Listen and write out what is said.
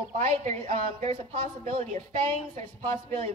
Bite. There's a possibility of fangs. There's a possibility of